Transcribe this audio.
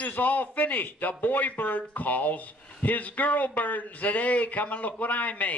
Is all finished. The boy bird calls his girl bird and said, hey, come and look what I made.